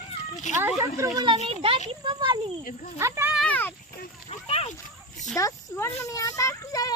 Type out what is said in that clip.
శత్రువులని దాటిపోవాలి. Attack! 10 one attack.